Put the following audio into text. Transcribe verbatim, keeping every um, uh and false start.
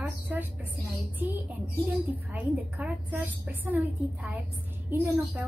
Character's personality and identifying the character's personality types in the novel.